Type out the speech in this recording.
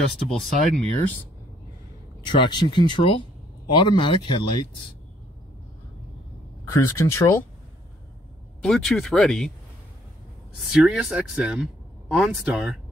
Adjustable side mirrors, traction control, automatic headlights, cruise control, Bluetooth ready, Sirius XM, OnStar,